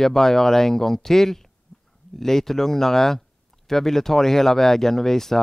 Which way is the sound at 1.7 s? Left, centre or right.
Left.